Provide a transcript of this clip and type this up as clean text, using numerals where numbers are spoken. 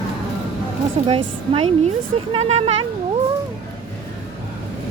Oh, so guys, may music na naman. Oh.